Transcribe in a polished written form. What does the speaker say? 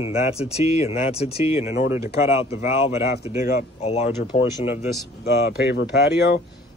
And that's a T, and that's a T, and in order to cut out the valve, I'd have to dig up a larger portion of this paver patio.